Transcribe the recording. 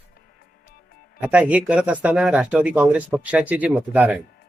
आता हे करत असताना राष्ट्रवादी काँग्रेस पक्षाचे जे मतदार आहेत.